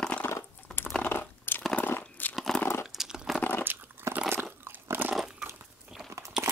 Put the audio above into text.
(no speech)